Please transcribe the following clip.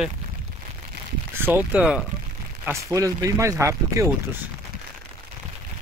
Solta as folhas bem mais rápido que outras.